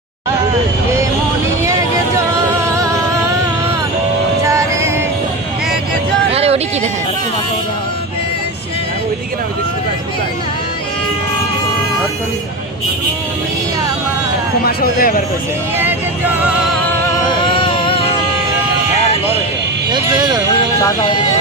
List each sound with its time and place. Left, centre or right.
2.6 s music: centre
4.4 s music: centre
6.3 s a sound: right
14.6 s speech: left
15.8 s vehicle: centre
17.1 s music: left
19.9 s speech: centre